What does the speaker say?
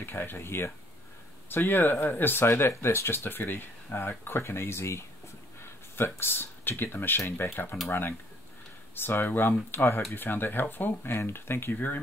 Indicator here. So yeah, as I say, that's just a fairly quick and easy fix to get the machine back up and running. So I hope you found that helpful, and thank you very much.